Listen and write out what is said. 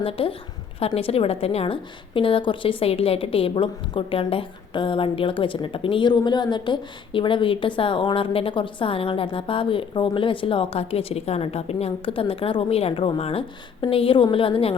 വന്നിട്ട് ഫർണിച്ചർ ഇവിടെ തന്നെയാണ്. പിന്നെ അത് കുറച്ച് സൈഡിലായിട്ട് ടേബിളും കുട്ടികളുടെ വണ്ടികളൊക്കെ വെച്ചിട്ടുണ്ട് കേട്ടോ. പിന്നെ ഈ റൂമിൽ വന്നിട്ട് ഇവിടെ വീട്ടിൽ ഓണറിന്റെ തന്നെ കുറച്ച് സാധനങ്ങളുണ്ടായിരുന്നു. അപ്പോൾ ആ റൂമിൽ വെച്ച് ലോക്കാക്കി വെച്ചിരിക്കുകയാണ് കേട്ടോ. പിന്നെ ഞങ്ങൾക്ക് തന്നിരിക്കുന്ന റൂം ഈ രണ്ട് റൂമാണ്. പിന്നെ ഈ റൂമിൽ വന്ന് ഞങ്ങൾ.